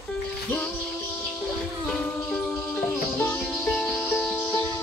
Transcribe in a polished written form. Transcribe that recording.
(no speech)